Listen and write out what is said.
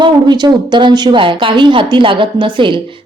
उडवीच्या उत्तरांशिवाय काही हाती लागत नसेल.